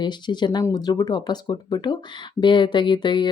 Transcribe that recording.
ಎಷ್ಟು ಚೆನ್ನಾಗಿ ಮುದ್ರುಬಿಟ್ಟು ವಾಪಸ್ ಕೊಟ್ಬಿಟ್ಟು ಬೇರೆ ತೆಗಿ ತೆಗಿ.